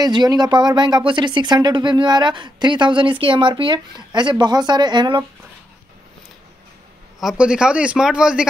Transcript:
Gionee का power bank आपको सिर्फ 600 रुपये में आ रहा है, 3000 इसकी MRP है। ऐसे बहुत सारे एनालॉग आपको दिखा दो, स्मार्ट वॉच दिखा।